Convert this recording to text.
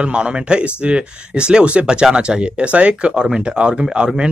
Monument है, इसलिए उसे बचाना चाहिए, ऐसा एक आर्गुमेंट।